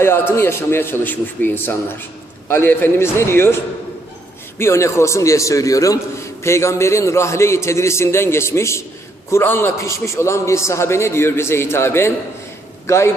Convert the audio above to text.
Hayatını yaşamaya çalışmış bir insanlar. Ali Efendimiz ne diyor? Bir örnek olsun diye söylüyorum. Peygamberin rahle-i tedrisinden geçmiş, Kur'an'la pişmiş olan bir sahabe ne diyor bize hitaben?